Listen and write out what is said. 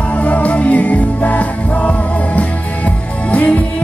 Follow you back home.